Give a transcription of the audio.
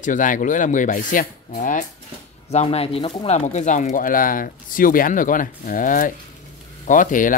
Chiều dài của lưỡi là 17 cm. Đấy. Dòng này thì nó cũng là một cái dòng gọi là siêu bén rồi các bạn này. Đấy. Có thể là.